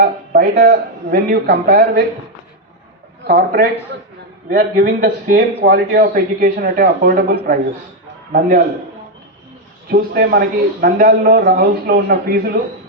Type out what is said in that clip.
బయట when you compare with corporates, we are giving the same quality of education at affordable prices. నంద్యాలలో చూస్తే మనకి నంద్యాలలో రాహుల్స్లో ఉన్న ఫీజులు.